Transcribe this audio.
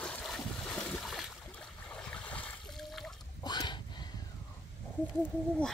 โอ้โห